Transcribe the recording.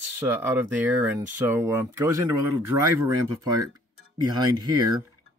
Out of there, and so goes into a little driver amplifier behind here.